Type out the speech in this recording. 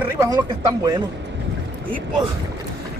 Arriba son los que están buenos. Y pues.